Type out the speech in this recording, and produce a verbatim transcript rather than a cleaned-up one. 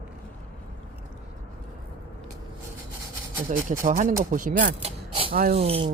그래서 이렇게 저 하는 거 보시면 아유.